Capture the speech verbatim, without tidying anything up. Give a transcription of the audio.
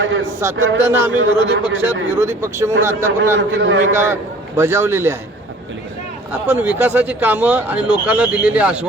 सातत्यानं आम्ही विरोधी पक्षात विरोधी पक्ष म्हणून आतापर्यंत आमची भूमिका बजावलेली आहे. आपण विकासाची कामं आणि लोकांना दिलेली आश्वासन.